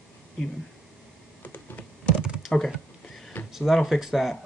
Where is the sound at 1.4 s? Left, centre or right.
Left.